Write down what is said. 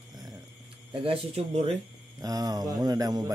Taga si Chubur eh. Ah, muna na mo.